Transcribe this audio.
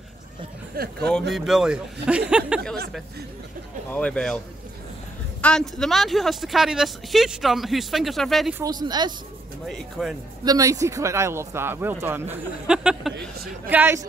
Call me Billy. Elizabeth. Ollie Bell. And the man who has to carry this huge drum, whose fingers are very frozen, is? The Mighty Quinn. The Mighty Quinn. I love that. Well done. Guys,